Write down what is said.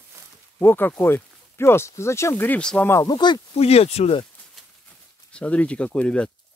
Во какой. Пес, ты зачем гриб сломал? Ну-ка, уйди отсюда. Смотрите, какой, ребят.